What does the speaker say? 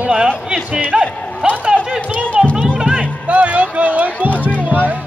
来啊，一起来！好岛郡主猛如雷，大有可为郭俊伟。